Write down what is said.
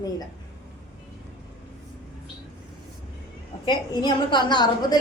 നീല. ഓക്കെ, ഇനി നമ്മൾ കാണുന്ന 60.